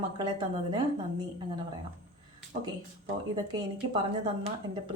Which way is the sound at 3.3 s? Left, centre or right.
Centre.